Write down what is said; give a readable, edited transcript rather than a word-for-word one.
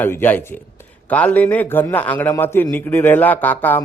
આવી જાય છે. કાર લઈને ઘરના આંગણામાંથી નીકળી રહેલા કાકા.